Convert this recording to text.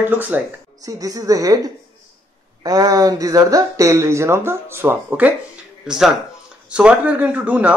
It looks like. See, this is the head and these are the tail region of the swab. Okay, it's done. So what we are going to do now,